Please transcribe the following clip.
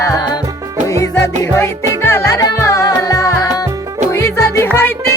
তুই যদি হইতি গলার মালা, তুই যদি হইতি।